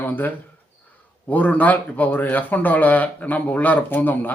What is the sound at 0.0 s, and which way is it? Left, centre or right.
Speech, left.